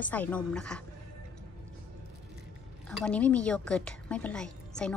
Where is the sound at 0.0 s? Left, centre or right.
Centre.